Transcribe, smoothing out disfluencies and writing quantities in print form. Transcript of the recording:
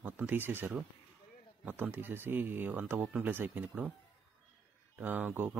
మొత్తం తీసేశారు. మొత్తం తీసేసి అంతా ఓపెన్ ప్లేస్ అయిపోయింది ఇప్పుడు. గోపురం.